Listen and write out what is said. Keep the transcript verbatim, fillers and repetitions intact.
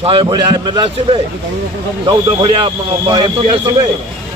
ଶହେ ଭଳିଆ ଏମଏଲଏ ଆସିବେ, ଚଉଦ ଭଳିଆ ଏମପି ଆସିବେ।